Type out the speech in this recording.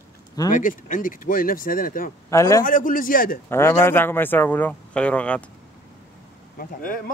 ما قلت عندك تبولي نفس هذا تمام. أروح عليه أقول له زيادة. ما تعكم ما يستوعبوا له، خليه يروح غاد. ما تعرف.